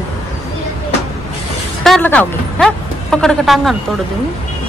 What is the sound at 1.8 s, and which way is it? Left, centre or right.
Speech, centre.